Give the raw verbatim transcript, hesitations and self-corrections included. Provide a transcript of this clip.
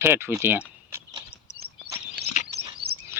ઠેઠ સુધી એમ.